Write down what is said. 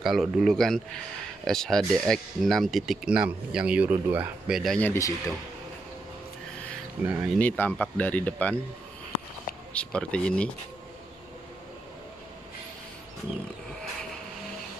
Kalau dulu kan SHDX 6.6 yang Euro 2, bedanya di situ. Nah, ini tampak dari depan seperti ini.